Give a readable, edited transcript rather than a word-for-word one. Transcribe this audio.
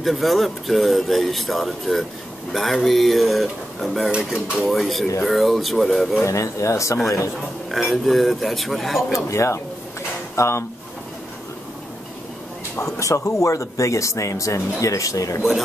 Developed, they started to marry American boys and girls, whatever. And assimilated. And that's what happened. Yeah. So who were the biggest names in Yiddish theater? When